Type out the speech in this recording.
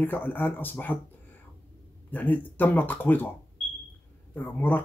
الآن أصبحت يعني تم تقويضها.